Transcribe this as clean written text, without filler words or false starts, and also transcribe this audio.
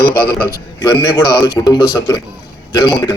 బాధలు పడాల్సి, ఇవన్నీ కూడా కుటుంబ సభ్యులు జగన్మోహన్ రెడ్డి.